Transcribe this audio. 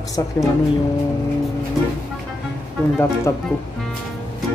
Saksak yung ano, yung laptop ko.